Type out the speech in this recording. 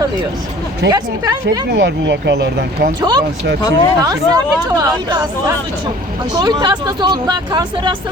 Alıyor. Çok mu var bu vakalardan? Çok. Kanser, çocuk Kanser de çoğaldı. Covid hastası oldular, kanser hastası.